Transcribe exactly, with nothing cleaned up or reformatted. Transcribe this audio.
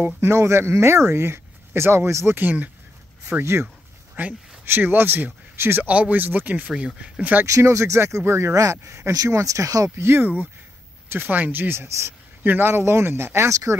Know that Mary is always looking for you, right? She loves you. She's always looking for you. In fact, she knows exactly where you're at, and she wants to help you to find Jesus. You're not alone in that. Ask her.